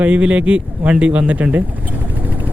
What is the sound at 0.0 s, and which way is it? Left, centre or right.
Speech, right.